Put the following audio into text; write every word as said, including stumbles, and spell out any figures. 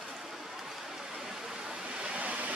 (no speech)